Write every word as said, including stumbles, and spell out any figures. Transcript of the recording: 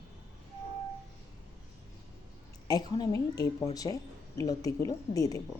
এখন আমি এই পর্যায়ে লতিগুলো দিয়ে দেব।